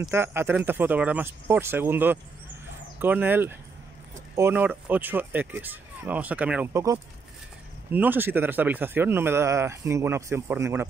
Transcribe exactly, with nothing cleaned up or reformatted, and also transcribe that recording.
A treinta fotogramas por segundo con el Honor ocho X. Vamos a caminar un poco. No sé si tendrá estabilización, no me da ninguna opción por ninguna